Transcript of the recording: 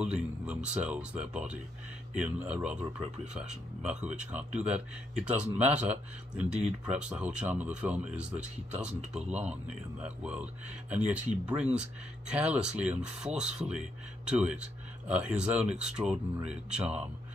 Holding themselves, their body, in a rather appropriate fashion. Malkovich can't do that. It doesn't matter. Indeed, perhaps the whole charm of the film is that he doesn't belong in that world, and yet he brings carelessly and forcefully to it his own extraordinary charm.